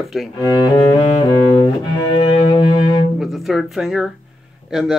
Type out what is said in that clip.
Shifting with the third finger, and then.